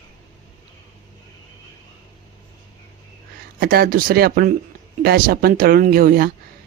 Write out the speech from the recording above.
आता दुसरे आपण बॅच आपण तळून घेऊया.